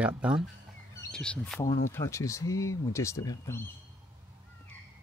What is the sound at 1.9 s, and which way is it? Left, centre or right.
Speech, left.